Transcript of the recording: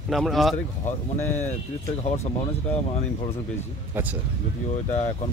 মানে আমরা 30 তারিখ মানে 30 তারিখ হওয়ার সম্ভাবনা, সেটা মানে ইনফরমেশন পেয়েছি। আচ্ছা। যদিও এটা এখন।